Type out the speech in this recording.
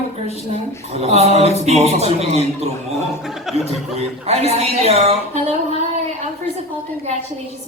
Krishna. Kala ko Alex Rosas yung intro mo. Beauty queen. Hi, Miss Kenya! Hello, hi. First of all, congratulations.